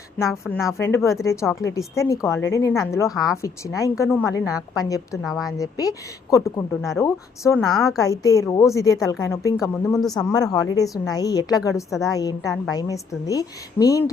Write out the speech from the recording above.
నా friend birthday chocolate ఇస్తే నీకు ఆల్రెడీ నేను అందులో హాఫ్ ఇచ్చిన, ఇంకా నువ్వు మళ్ళీ నాకు పని చెప్తున్నావా అని చెప్పి కొట్టుకుంటున్నారు. సో నాకైతే రోజు ఇదే తలకాయ నొప్పి. ఇంకా ముందు ముందు సమ్మర్ హాలిడేస్ ఉన్నాయి, ఎట్లా గడుస్తుందా ఏంటా అని భయమేస్తుంది. మీ ఇంట్లో.